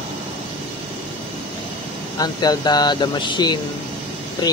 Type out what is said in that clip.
Until the machine.